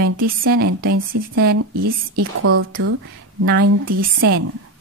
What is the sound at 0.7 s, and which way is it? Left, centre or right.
A woman's voice, right.